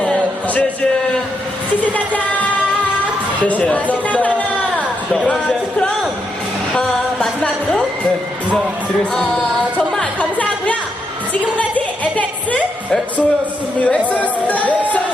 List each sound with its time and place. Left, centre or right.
0.0 s music: left
3.4 s speech: left
6.7 s music: left
10.2 s music: left
13.7 s speech: left
14.1 s music: left